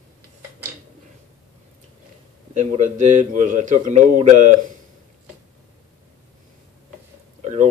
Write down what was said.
Then what I did was I took an old